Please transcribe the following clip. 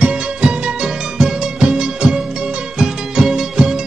(no speech)